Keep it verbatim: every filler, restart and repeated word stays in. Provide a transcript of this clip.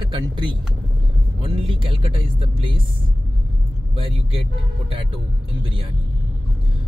Country, only Calcutta is the place where you get potato in biryani.